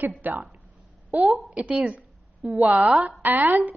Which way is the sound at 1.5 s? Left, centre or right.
Right.